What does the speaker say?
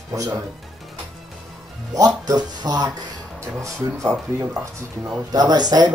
Spoiler. What the fuck? Der war 5 AP und 80 genau. Dabei selber.